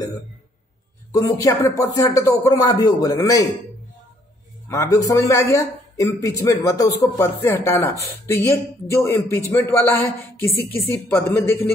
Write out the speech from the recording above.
कोई मुखिया अपने पद से हटे तो ओकरो महाभियोग बोलेंगे नहीं। महाभियोग समझ में आ गया? इम्पीचमेंट मतलब उसको पद से हटाना। तो ये जो इम्पीचमेंट वाला है किसी किसी पद में देखने।